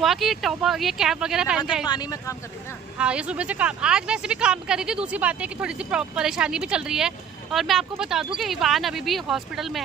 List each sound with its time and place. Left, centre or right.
0.0 s a woman's voice: centre
1.9 s speech: centre
3.0 s a woman's voice: centre